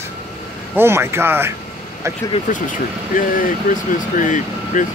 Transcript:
Oh my God. I can't get a Christmas tree. Yay, Christmas tree.